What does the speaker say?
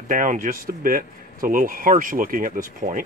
Down just a bit. It's a little harsh looking at this point.